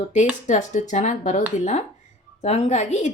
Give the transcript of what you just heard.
Taste ಅಷ್ಟು ಚೆನ್ನಾಗಿ ಬರೋದಿಲ್ಲ. ಹಂಗಾಗಿ.